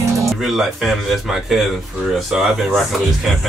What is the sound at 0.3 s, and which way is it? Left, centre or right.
A man's voice, centre.